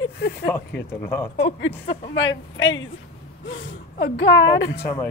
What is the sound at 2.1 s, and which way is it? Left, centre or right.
Speech, left.